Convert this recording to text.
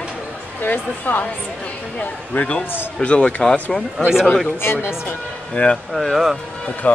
There is the Lacoste, don't forget. Wiggles. There's a Lacoste one? Oh, yeah, This one Wiggles. And this one. Yeah. Oh, yeah. Lacoste.